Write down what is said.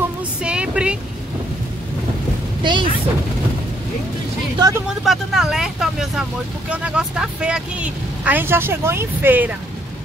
Como sempre, tenso. E todo mundo botando alerta, ó, meus amores, porque o negócio tá feio aqui. A gente já chegou em feira.